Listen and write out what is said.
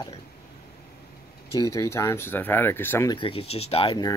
her. 2-3 times since I've had her, because some of the crickets just died in her.